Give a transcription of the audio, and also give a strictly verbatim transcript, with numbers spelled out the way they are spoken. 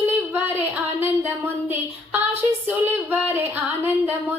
ఇవ్వరే ఆనందముంది, ఆశీస్సులివ్వరే ఆనందముంది.